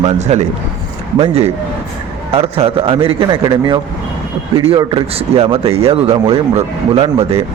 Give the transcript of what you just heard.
झाले. म्हणजे अर्थात American academy of पिडियाट्रिक्स यामते या दुधामुळे मुलांमध्ये.